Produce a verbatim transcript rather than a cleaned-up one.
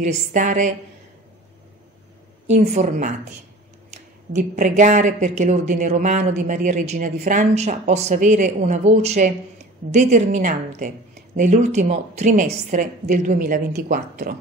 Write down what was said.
Restare informati, di pregare perché l'Ordine Romano di Maria Regina di Francia possa avere una voce determinante nell'ultimo trimestre del duemilaventiquattro.